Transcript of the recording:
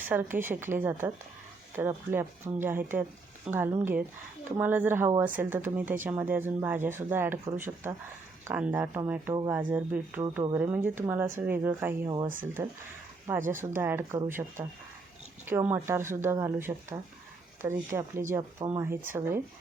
सारखे शेकले जातात. तर आपले अप्पम जे आहे ते घालून घेत. तुम्हाला जर हवं असेल तर तुम्ही त्याच्यामध्ये अजून भाज्यासुद्धा ॲड करू शकता. कांदा, टोमॅटो, गाजर, बीटरूट वगैरे, म्हणजे तुम्हाला असं वेगळं काही हवं असेल तर भाज्यासुद्धा ॲड करू शकता किंवा मटारसुद्धा घालू शकता. तर इथे आपले जे अप्पम आहेत सगळे.